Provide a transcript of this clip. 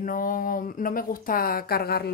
No me gusta cargarlo.